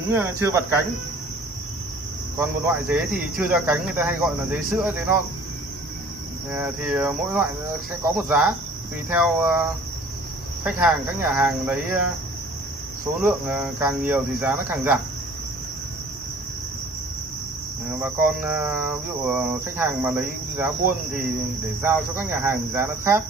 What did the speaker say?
Chưa vặt cánh. Còn một loại dế thì chưa ra cánh, người ta hay gọi là dế sữa, dế non. Thì mỗi loại sẽ có một giá tùy theo khách hàng, các nhà hàng lấy số lượng càng nhiều thì giá nó càng giảm. Bà con ví dụ khách hàng mà lấy giá buôn thì để giao cho các nhà hàng thì giá nó khác.